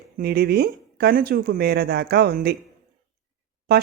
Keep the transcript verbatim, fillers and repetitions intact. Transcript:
నిడివి కనుచూపు మేరదాకా ఉంది.